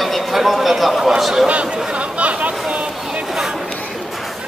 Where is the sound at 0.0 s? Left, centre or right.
Centre.